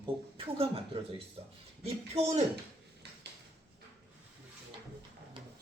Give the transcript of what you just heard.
표가 만들어져 있어. 이 표는